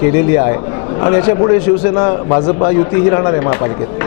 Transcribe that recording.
केलेली आहे आणि याच्यापुढे शिवसेना भाजपा युती ही राहणार आहे महापालिकेत.